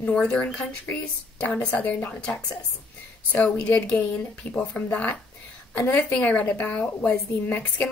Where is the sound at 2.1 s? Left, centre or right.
Centre; by 6.0 s left.